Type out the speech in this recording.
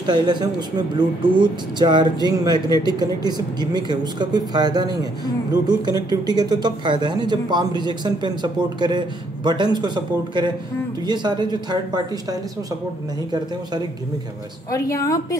Stylus है उसमें Bluetooth, charging, magnetic connect, ये सब गिमिक है, उसका कोई फ़ायदा नहीं है। ब्लूटूथ कनेक्टिविटी का तो तब फ़ायदा है ना जब palm rejection pen support करे, बटन्स को सपोर्ट करे। तो ये सारे जो third party stylus वो सपोर्ट नहीं करते हैं, वो सारे गिमिक है बस। और यहाँ पे।